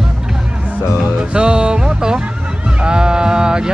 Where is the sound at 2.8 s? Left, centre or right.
Right.